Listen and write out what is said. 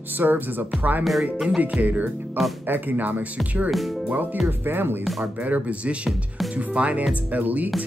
Serves as a primary indicator of economic security. Wealthier families are better positioned to finance elite